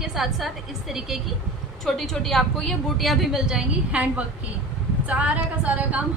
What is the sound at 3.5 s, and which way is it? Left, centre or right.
A woman's voice, centre.